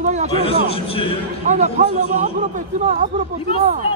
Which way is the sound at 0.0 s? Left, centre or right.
Centre.